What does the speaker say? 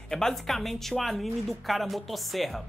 É basicamente o anime do cara motosserra.